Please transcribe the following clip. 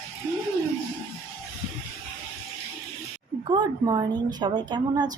Good morning, সবাই কেমন আছো?